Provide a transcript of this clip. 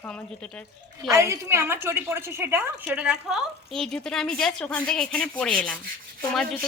আমার জুতোটার কি আর এই যে তুমি আমার চটি পড়েছো সেটা সেটা দেখো। এই জুতোটা আমি জাস্ট ওখান থেকে এখানে পরে এলাম। তোমার জুতো।